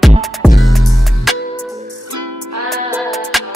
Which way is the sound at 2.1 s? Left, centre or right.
Right.